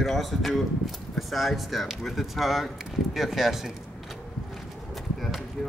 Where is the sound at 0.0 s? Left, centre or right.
Centre.